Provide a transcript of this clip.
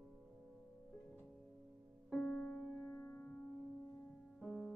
(no speech)